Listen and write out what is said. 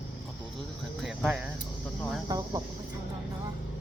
Koj tus twb qhia nqaij na, tau noj. Tau koj pom poj txhais no no.